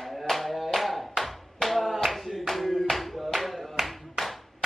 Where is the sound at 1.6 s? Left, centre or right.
Centre.